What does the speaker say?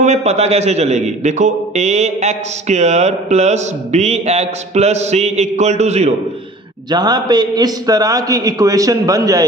हमें पता कैसे चलेगी? देखो ax square plus bx plus c equal to 0, जहां पे इस तरह की इक्वेशन बन जाए।